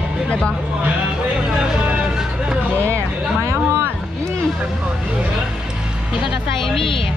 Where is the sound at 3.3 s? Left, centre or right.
Right.